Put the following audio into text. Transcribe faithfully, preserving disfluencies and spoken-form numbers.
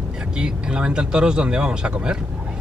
Y aquí en la Venta del Toro es donde vamos a comer.